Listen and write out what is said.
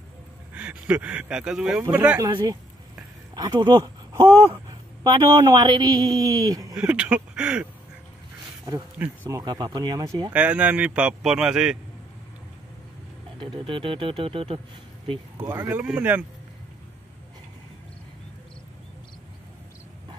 Loh, kakak suwe berat Mas. Aduh, duh. Oh, waduh, nuari ini. Aduh. Aduh, semoga babon ya Mas ya. Kayaknya ini babon Mas. Aduh, aduh, aduh, aduh, aduh, aduh. Kok angel men yan.